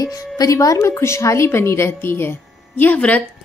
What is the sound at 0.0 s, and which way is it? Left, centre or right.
A woman's voice, left.